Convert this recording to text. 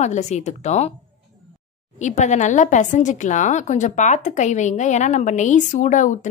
அதில் சேர்த்துக்கிட்டோம். இப்போ அதை நல்லா பிசைஞ்சிக்கலாம். கொஞ்சம் பார்த்து கை வைங்க, ஏன்னா நம்ம நெய் சூடாக ஊற்றுனா.